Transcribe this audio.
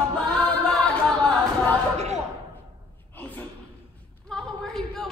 Blah, blah, blah, blah, blah. Mama, where are you going?